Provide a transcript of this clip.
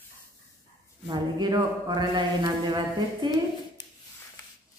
Bale, gero horrela egin alde batetik.